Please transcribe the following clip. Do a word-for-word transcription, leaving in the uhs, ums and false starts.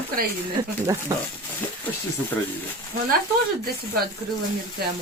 України. Почти з України. Вона теж для себе відкрила мир Тему.